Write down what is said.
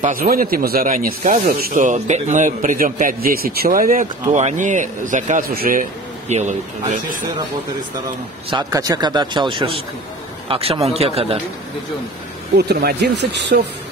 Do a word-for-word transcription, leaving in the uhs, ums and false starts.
Позвонят ему заранее, скажут, что мы придем пять-десять человек, то они заказ уже делают. Уже. А часы работы ресторана? Saat kaça kadar çalışıyorsun? Akşam on ikiye kadar. Gece on iki. Утром одиннадцать часов.